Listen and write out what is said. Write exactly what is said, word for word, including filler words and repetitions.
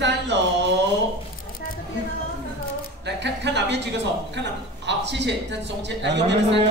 三楼，来看看哪边举个手，看哪，好，谢谢，在中间，来右边的三楼。